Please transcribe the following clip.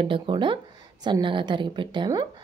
కూడా సన్నగా తరిగి పెట్టాము.